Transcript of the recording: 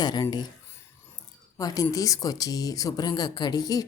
వాటిని తీసుకొచ్చి శుభ్రంగా కడిగి.